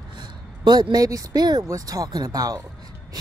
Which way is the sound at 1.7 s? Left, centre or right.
Right.